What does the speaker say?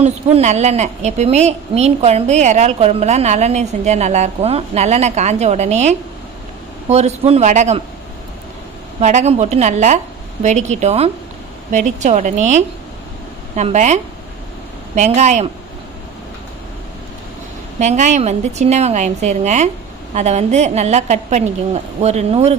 3 spoon நல்லெண்ணெய். எப்பயுமே மீன் குழம்பு இறால் குழம்புலாம் நல்லெண்ணெய் செஞ்சால் நல்லாயிருக்கும். நல்லெண்ணெய் காஞ்ச உடனே 1 ஸ்பூன் வடகம் போட்டு நல்லா வெடிக்கிட்டோம். வெடித்த உடனே நம்ம வெங்காயம் வந்து சின்ன வெங்காயம் சேருங்க. அதை வந்து நல்லா கட் பண்ணிக்கோங்க. ஒரு 100